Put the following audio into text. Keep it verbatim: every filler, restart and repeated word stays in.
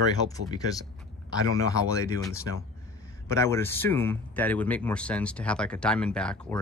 Very helpful because I don't know how well they do in the snow. But I would assume that it would make more sense to have like a Diamondback or